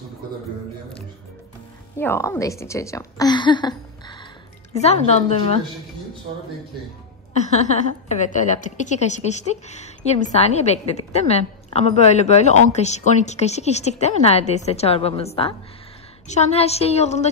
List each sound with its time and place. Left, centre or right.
2.0 s a woman's voice: centre
7.3 s a woman's voice: left